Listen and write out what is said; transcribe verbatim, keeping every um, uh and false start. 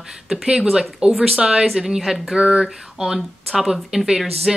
The pig was like oversized, and then you had GIR on top of Invader Zim.